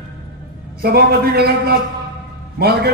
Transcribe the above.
सभापती गणातला मार्केट.